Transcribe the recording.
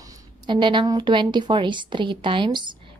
And then, ang 24 is 3 times.